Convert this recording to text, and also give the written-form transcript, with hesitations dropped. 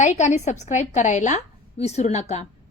Like आणि subscribe करायला विसरू नका.